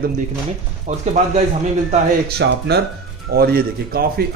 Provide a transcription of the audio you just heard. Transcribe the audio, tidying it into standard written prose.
एकदम देखने में। और उसके बाद गाइस हमें मिलता है एक शार्पनर, और ये देखिए काफी